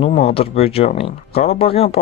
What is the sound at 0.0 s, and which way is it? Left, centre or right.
Speech, left.